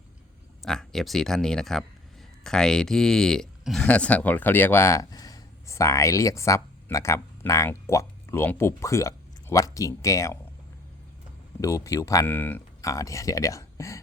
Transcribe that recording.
อ่ะ FC ท่านนี้นะครับ ใครที่ เขาเรียกว่า สายเรียกทรัพย์นะครับ นางกวักหลวงปู่เผือก วัดกิ่งแก้ว ดูผิวพรรณเดี๋ยวเดี๋ยวเดี๋ยว